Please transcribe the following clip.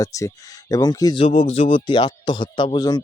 যাচ্ছে এবং কি যুবক যুবতী আত্মহত্যা পর্যন্ত।